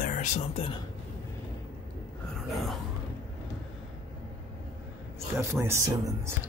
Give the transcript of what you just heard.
There or something. I don't know. It's definitely a Simmons.